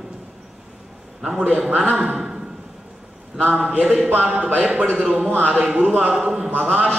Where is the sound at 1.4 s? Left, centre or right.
Right.